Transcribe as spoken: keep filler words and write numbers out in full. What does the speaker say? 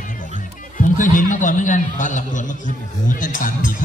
ผมเคยเห็นมาก่อนเหมือนกัน บ้านลำดวนเมื่อคืนโอ้โหเต้นตามผี